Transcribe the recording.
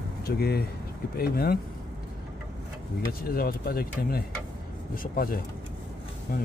이쪽에 이렇게 빼면 여기가 찢어져가지고 빠져있기 때문에 쏙 빠져요.